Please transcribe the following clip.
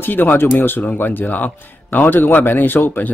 踢的话就没有齿轮关节了啊。然后这个外摆内收本身。